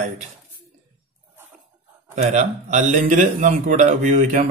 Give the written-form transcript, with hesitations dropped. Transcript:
വരാം. അല്ലെങ്കിൽ നമുക്കിവിടെ ഉപയോഗിക്കാൻ.